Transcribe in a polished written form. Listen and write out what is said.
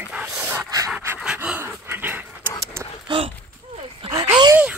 Hey!